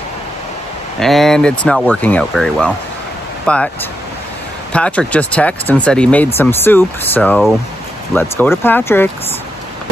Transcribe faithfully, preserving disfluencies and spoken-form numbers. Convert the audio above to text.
And it's not working out very well. But Patrick just texted and said he made some soup, so let's go to Patrick's.